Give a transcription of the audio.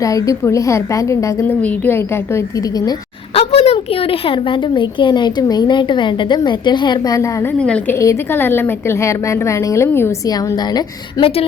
അടിപൊളി hair band ഉണ്ടാക്കുന്ന video ആയിട്ടാട്ടോ എത്തിയിരിക്കുന്നത്. അപ്പോൾ നമുക്ക് ഈ ഒരു hair band make ചെയ്യാനായിട്ട് മെയിനായിട്ട് വേണ്ടത് മെറ്റൽ ഹെയർ ബാൻഡാണ്. നിങ്ങൾക്ക് ഏത് കളറിലെ metal hair band വേണമെങ്കിലും യൂസ് ചെയ്യാവുന്നതാണ്. മെറ്റൽ